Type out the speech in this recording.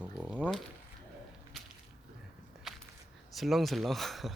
요거 슬렁슬렁.